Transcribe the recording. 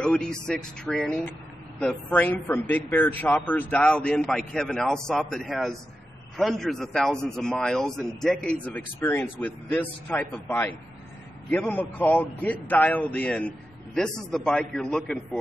OD6 tranny, the frame from Big Bear Choppers dialed in by Kevin Alsop that has hundreds of thousands of miles and decades of experience with this type of bike. Give them a call, get dialed in. This is the bike you're looking for.